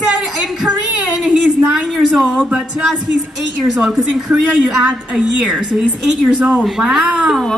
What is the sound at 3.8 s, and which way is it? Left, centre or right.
A woman's voice, centre.